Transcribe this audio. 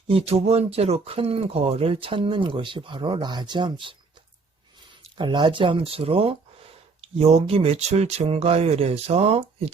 이 두 번째로 큰 거를 찾는 것이 바로 large 함수입니다. 그러니까 large 함수로 여기 매출 증가율에서